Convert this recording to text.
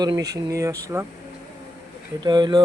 Machine নিয়ে আসলাম। এটা হইলো।